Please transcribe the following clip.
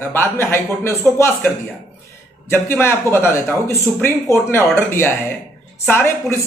बाद में high court ने उसको क्वाश कर दिया। जबकि मैं आपको बता देता हूं कि सुप्रीम कोर्ट ने ऑर्डर दिया है सारे पुलिस।